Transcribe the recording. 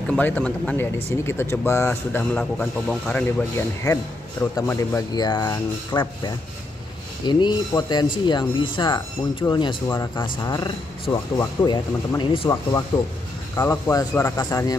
Kembali teman-teman ya, di sini kita coba sudah melakukan pembongkaran di bagian head, terutama di bagian klep ya. Ini potensi yang bisa munculnya suara kasar sewaktu-waktu ya teman-teman, ini sewaktu-waktu. Kalau suara kasarnya